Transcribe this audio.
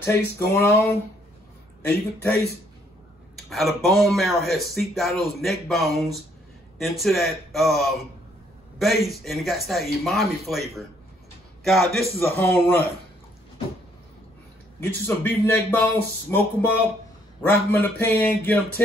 Taste going on, and you can taste how the bone marrow has seeped out of those neck bones into that base, and it got that umami flavor. God, this is a home run. Get you some beef neck bones, smoke them up, wrap them in a pan, get them